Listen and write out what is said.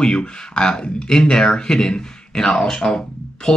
you in there hidden, and I'll pull